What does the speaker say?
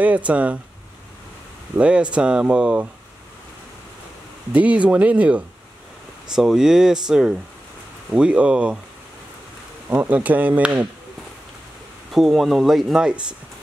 Last time, these went in here. So yes, sir. We Uncle came in and pulled one of them late nights.